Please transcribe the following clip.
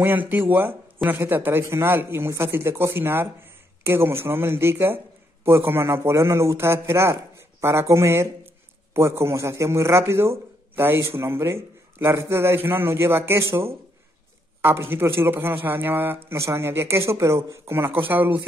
Muy antigua, una receta tradicional y muy fácil de cocinar, que como su nombre indica, pues como a Napoleón no le gustaba esperar para comer, pues como se hacía muy rápido, de ahí su nombre. La receta tradicional no lleva queso. A principios del siglo pasado no se le añadía queso, pero como las cosas evolucionan,